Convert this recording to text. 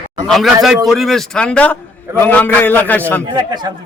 আমরা চাই পরিবেশ ঠান্ডা এবং আমরা এলাকায় শান্তি।